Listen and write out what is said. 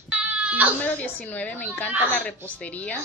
Número 19, me encanta la repostería.